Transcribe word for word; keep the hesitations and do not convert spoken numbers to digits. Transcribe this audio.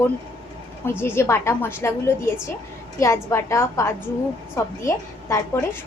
ওই যে যে বাটা মশলাগুলো দিয়েছে, পেঁয়াজ বাটা, কাজু সব দিয়ে তারপরে।